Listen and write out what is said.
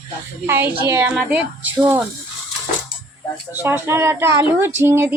এই যে আমাদের ঝোল, সজনা ডাঁটা, আলু, ঝিঙে দিয়ে।